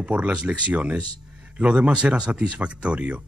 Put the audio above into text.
Por las lecciones, lo demás era satisfactorio.